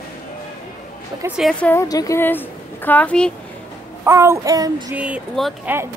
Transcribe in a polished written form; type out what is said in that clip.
Look at Santa drinking his coffee. OMG, look at